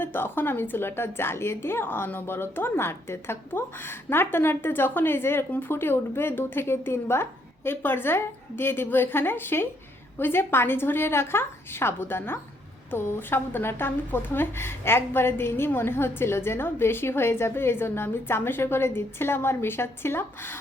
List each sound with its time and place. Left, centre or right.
0.0 s a woman's voice: left